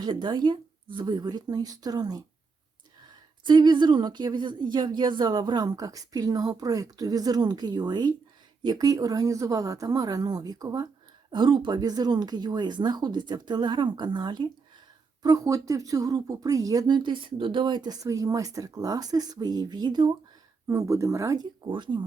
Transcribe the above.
Виглядає з виворітної сторони. Цей візерунок я в'язала в рамках спільного проєкту «Візерунки UA», який організувала Тамара Новікова. Група «Візерунки UA» знаходиться в телеграм-каналі. Проходьте в цю групу, приєднуйтесь, додавайте свої майстер-класи, свої відео. Ми будемо раді кожній.